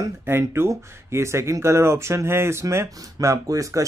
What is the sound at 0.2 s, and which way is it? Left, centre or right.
Speech, right.